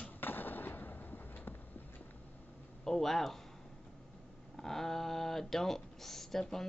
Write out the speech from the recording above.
Oh, wow. Don't step on